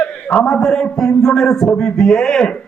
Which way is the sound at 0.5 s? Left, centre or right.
Centre.